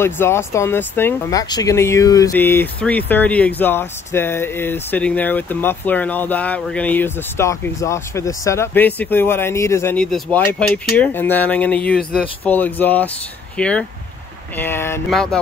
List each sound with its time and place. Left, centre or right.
0.0 s speech: centre